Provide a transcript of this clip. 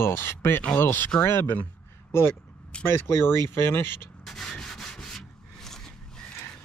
A little spit and a little scrub, and look, basically refinished.